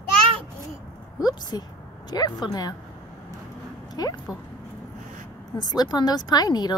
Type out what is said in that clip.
Whoopsie. Careful now. Careful. And slip on those pine needles.